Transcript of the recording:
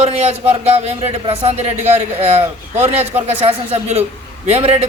నియోజకవర్గ వేమిరెడ్డి ప్రశాంతి రెడ్డి గారి, కోవూరు నియోజకవర్గ శాసనసభ్యులు వేమిరెడ్డి.